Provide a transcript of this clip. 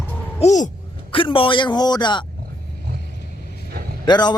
อู้ขึ้นบ่อยังโหดอ่ะ เดี๋ยวเรา